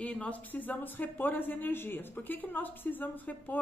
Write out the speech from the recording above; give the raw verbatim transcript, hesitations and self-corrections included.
E nós precisamos repor as energias. Por que que nós precisamos repor?